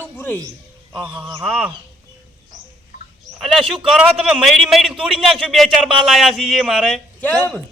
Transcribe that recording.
બુરઈ. આહાહા. અલ્યા, શું કરો તમે? મૈડી મૈડી તોડી નાખશો. બે ચાર બાલ આયા છે એ મારે. કેમ?